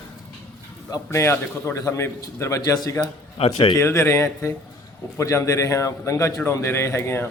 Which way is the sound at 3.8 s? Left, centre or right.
Left.